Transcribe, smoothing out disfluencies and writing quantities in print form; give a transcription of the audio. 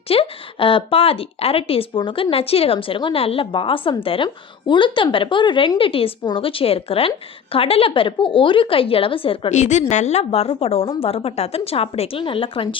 பாதி அரை டீஸ்பூனுக்கு நச்சீரகம் சேருங்க, நல்ல வாசம் தரும். உளுத்தம் பருப்பு ஒரு 2 டீஸ்பூனுக்கு சேர்க்கிறேன். கடலை பருப்பு ஒரு கையளவு சேர்க்கிறேன். இது நல்லா வறுபடணும். வறுபட்டாதான் சாப்பிடக்குள்ள நல்லா க்ரன்ச்சி.